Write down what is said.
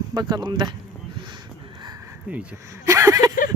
Bakalım de. Demeyeceğim.